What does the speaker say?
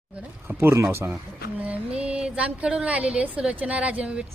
हा, पूर्ण नाव सांगा. मी जामखेडहून आलेली आहे, सुलोचना राजेंद्र.